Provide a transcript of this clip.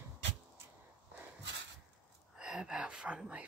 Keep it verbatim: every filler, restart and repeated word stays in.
I have our front leaf.